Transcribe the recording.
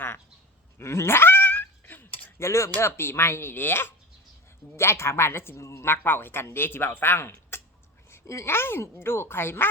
อย่าลืมเด้อปีใหม่นี่เด้ ยายข้างบ้านแล้วสิมักเว้าให้กันเด้ สิเว้าฟัง ลูกข่อยมา